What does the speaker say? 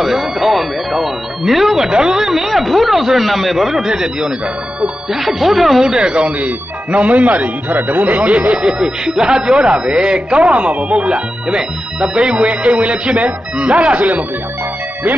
ပဲ ကောင်းပါမယ်ကောင်းပါမယ် နင်တို့ကဒါလိုပဲမင်းကဖိုးတော်ဆိုတဲ့နာမည်ဘာဖြစ်လို့ထည့်ထည့်ပြောနေတာလဲ ဟုတ်ဒါ ဖိုးတော်မဟုတ်တဲ့အကောင်တွေနောင်မိမတွေယူထားတာတပုံတစ်ကောင်းကြီးပါ ငါပြောတာပဲကောင်းရမှာပေါ့မဟုတ်ဘူးလားဒါပေမဲ့သပိတ်ဝင်အိမ်ဝင်လည်းဖြစ်မယ်လာကဆိုလည်းမပေးရဘူးမင်း။